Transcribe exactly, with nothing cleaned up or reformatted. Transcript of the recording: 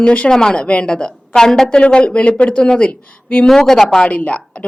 അന്വേഷണമാണ് വേണ്ടത്. കണ്ടെത്തലുകൾ വെളിപ്പെടുത്തുന്നതിൽ വിമൂഖത പാടില്ല.